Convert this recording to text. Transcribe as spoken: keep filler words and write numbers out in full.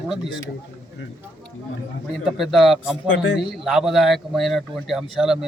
కూడా తీసుకో. ఇప్పుడు ఇంత పెద్ద కంపెనీ ఉంది, లాభదాయకమైనటువంటి అంశాల మీద.